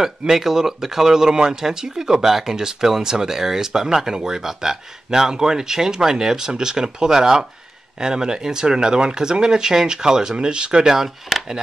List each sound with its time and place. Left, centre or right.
0.3 s speech: centre